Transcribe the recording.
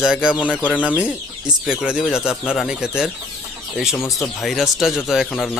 জায়গা মনে করেন আমি স্প্রে করে দিব, যাতে আপনার রানীক্ষেতের এই সমস্ত ভাইরাসটা যত এখন আর না।